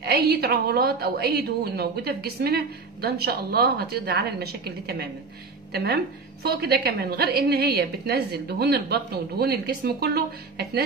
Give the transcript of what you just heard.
اي ترهلات أو اي دهون موجودة في جسمنا، ده ان شاء الله هتقضي على المشاكل دي تماما. تمام. فوق كده كمان غير ان هي بتنزل دهون البطن ودهون الجسم كله، هتنزل.